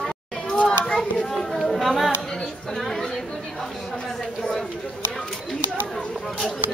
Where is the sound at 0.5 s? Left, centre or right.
Left.